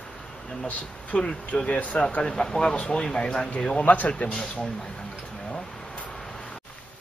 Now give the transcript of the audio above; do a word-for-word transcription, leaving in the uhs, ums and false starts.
뭐 스풀 쪽에서 아까 빡빡하고 소음이 많이 난 게 요거 마찰 때문에 소음이 많이 난 것 같네요.